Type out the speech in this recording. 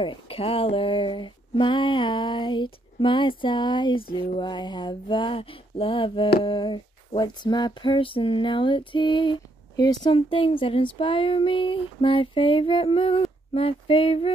Color, my height, my size, do I have a lover? What's my personality? Here's some things that inspire me. My favorite movie, my favorite.